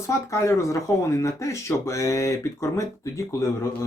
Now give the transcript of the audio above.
Фосфат калію розрахований на те, щоб підкормити тоді, коли